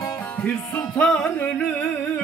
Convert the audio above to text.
Pir Sultan ölür.